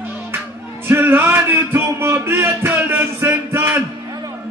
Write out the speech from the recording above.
Chilani to Mobile, tell them Senton.